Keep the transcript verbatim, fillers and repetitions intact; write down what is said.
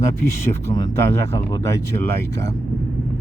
Napiszcie w komentarzach albo dajcie lajka.